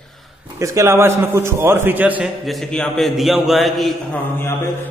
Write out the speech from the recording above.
इसके अलावा इसमें कुछ और फीचर्स हैं, जैसे कि यहाँ पे दिया हुआ है कि हाँ यहाँ पे।